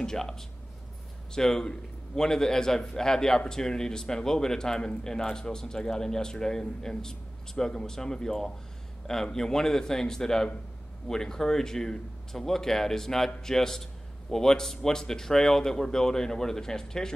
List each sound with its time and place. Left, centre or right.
0.0 s a man's voice: centre